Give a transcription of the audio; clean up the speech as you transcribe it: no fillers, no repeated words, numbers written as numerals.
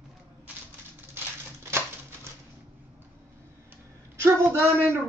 Triple Diamond